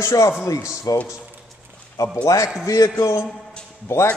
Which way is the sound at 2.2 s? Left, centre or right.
Left.